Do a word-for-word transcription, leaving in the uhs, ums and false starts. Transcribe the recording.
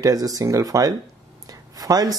As a single file. File.